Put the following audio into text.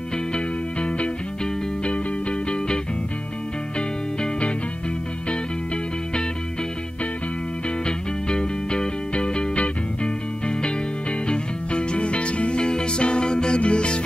100 years on endless.